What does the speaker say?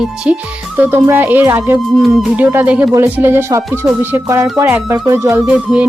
নিচ্ছি। তো তোমরা এর আগে ভিডিওটা দেখে বলেছিলে যে সব কিছু অভিষেক করার পর একবার করে জল দিয়ে ধুয়ে।